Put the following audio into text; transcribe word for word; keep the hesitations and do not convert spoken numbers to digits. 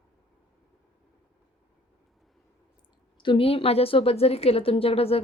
तुम्ही माझ्यासोबत जरी केलं, तुमच्याकडे जर.